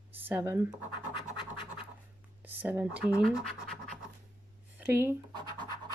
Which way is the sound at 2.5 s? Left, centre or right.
Centre.